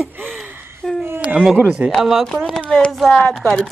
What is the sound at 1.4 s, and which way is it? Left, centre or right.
Speech, centre.